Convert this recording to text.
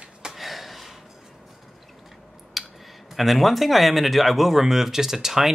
And then one thing I am gonna do, I will remove just a tiny